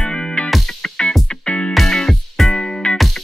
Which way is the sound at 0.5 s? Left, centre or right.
Centre.